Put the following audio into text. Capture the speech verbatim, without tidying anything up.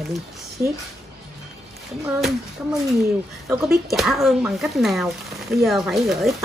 Đi ship. Cảm ơn, cảm ơn nhiều. Đâu có biết trả ơn bằng cách nào. Bây giờ phải gửi.